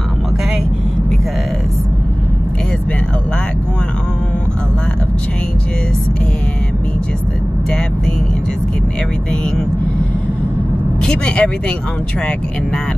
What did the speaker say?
Okay? Because it has been a lot going on, a lot of changes, and me just adapting and just getting everything, keeping everything on track and not